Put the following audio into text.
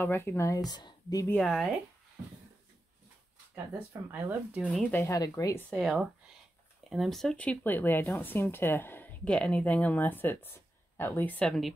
I'll recognize DBI. Got this from I Love Dooney. They had a great sale. And I'm so cheap lately, I don't seem to get anything unless it's at least 70%